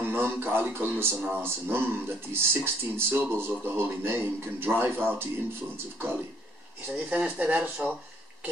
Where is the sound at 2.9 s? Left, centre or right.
Right.